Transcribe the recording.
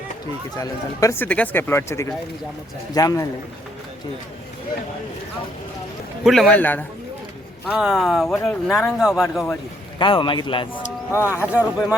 ठीक आहे, चालेल चालेल. परिस्थिती कसं काय प्लॉटच्या तिकडे? जाम झाले. ठीक. कुठलं माल दादा? हा, वडळ नारायणगाव, भाटगाववाडी. काय हो मागितलं आज? हा, 1000 रुपये.